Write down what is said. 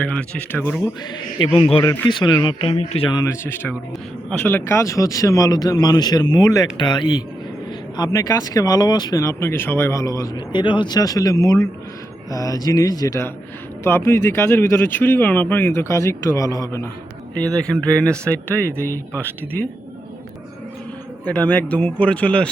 দেখানোর চেষ্টা করব এবং ঘরের পিছনের মাপটা আমি একটু জানানোর চেষ্টা করব। আসলে কাজ হচ্ছে মানুষের মূল একটা আপনি কাজকে ভালোবাসবেন, আপনাকে সবাই ভালোবাসবে। এটা হচ্ছে আসলে মূল জিনিস যেটা। তো আপনি যদি কাজের ভিতরে চুরি করেন, আপনার কিন্তু কাজ একটু ভালো হবে না। এই দেখেন ড্রেনের সাইডটা, এই পাশটি দিয়ে এটা আমি একদম উপরে চলে আসছি।